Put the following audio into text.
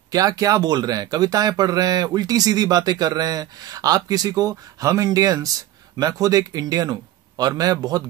क्या क्या बोल रहे हैं, कविताएं पढ़ रहे हैं, उल्टी सीधी बातें कर रहे हैं। आप किसी को, हम इंडियंस, मैं खुद एक इंडियन हूं और मैं बहुत